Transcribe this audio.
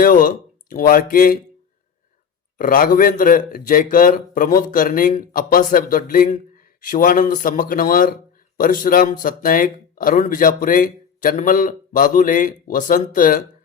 Walke, Raghavendra Jaikar, Pramod Karning, Appasaheb Dodling, Shivanand Sammakanavar, Parashuram Satnaik, Arun Bijapure, Chanmal Badule, Vasant.